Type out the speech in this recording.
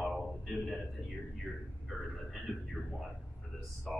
Model the dividend at the year or the end of year one for this stock.